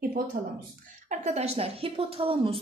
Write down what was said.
Hipotalamus. Arkadaşlar hipotalamus.